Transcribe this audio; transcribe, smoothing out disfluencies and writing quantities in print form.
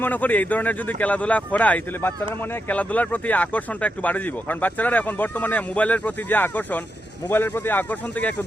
মনে করি এই ধরনের যদি খেলাধুলা করাই তাহলে বাচ্চাদের মনে খেলাধুলার প্রতি আকর্ষণটা একটু বাড়ে যাব। কারণ বাচ্চারা এখন বর্তমানে মোবাইলের প্রতি যে আকর্ষণ, মোবাইলের প্রতি আকর্ষণ থেকে একটু।